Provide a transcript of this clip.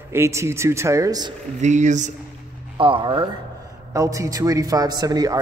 AT2 tires. These are LT285 70